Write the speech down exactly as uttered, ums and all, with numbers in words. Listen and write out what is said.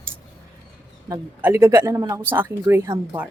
Nag-aligaga na naman ako sa aking Graham bar.